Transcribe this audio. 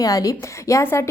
मिळाली. यासाठी.